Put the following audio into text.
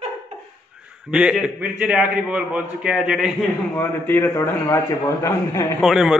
ये मिर्जे दे आखिरी बोल बोल चुके हैं जेड़े मोहन तीर तोड़न बाद च बोलदा हुंदा है। हुणे।